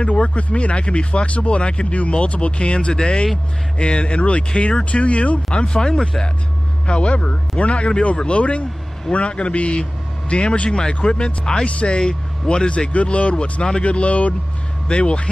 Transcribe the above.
To work with me and I can be flexible and I can do multiple cans a day and really cater to you, I'm fine with that. However, we're not going to be overloading. We're not going to be damaging my equipment. I say what is a good load, what's not a good load. They will